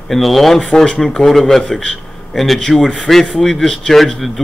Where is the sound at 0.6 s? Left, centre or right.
Left.